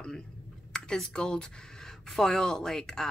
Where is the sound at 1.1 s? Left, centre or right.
Centre.